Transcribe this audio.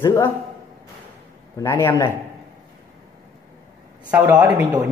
Giữa của anh em này. Sau đó thì mình đổ.